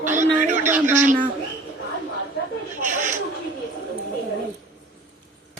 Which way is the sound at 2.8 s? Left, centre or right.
Right.